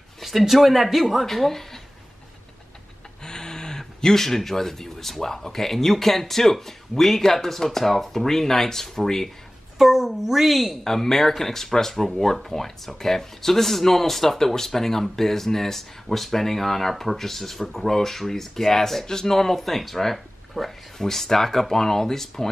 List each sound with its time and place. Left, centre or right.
0.2 s speech: centre
3.3 s speech: centre
9.8 s a woman's voice: centre
10.8 s speech: centre